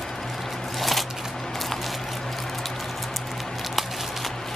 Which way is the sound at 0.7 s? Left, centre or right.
Centre.